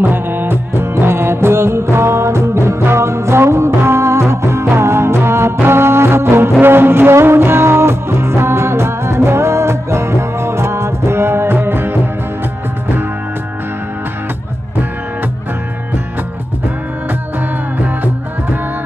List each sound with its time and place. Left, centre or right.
0.0 s music: right
17.8 s music: right